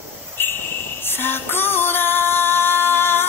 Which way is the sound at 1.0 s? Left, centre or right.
Left.